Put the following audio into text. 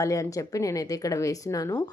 అని చెప్పి నేనైతే ఇక్కడ వేస్తున్నాను.